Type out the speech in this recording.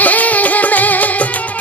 में।